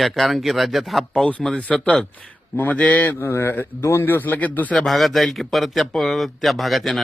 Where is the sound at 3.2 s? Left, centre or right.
Left.